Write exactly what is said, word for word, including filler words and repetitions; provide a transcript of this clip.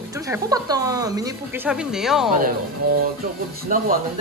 좀 잘 뽑았던 미니 뽑기 샵인데요. 맞아요. 어, 조금 지나고 왔는데.